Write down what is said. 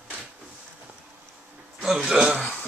And